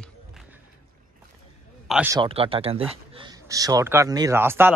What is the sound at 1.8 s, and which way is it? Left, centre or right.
Speech, centre.